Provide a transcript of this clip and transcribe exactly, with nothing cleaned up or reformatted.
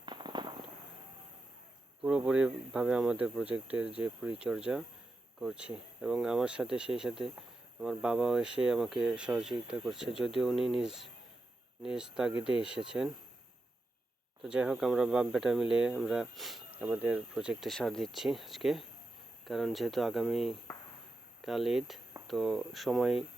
পুরোপুরিভাবে আমাদের প্রজেক্টের যে পরিচর্যা করছি এবং আমার সাথে সেই সাথে আমার বাবাও এসে আমাকে সহযোগিতা করছে, যদিও উনি নিজ নিজ তাগিদে এসেছেন। তো যাই হোক, আমরা বাপ বেটা মিলে আমরা আমাদের প্রজেক্টে সার দিচ্ছি আজকে, কারণ যেহেতু আগামী কাল ঈদ, তো সময়।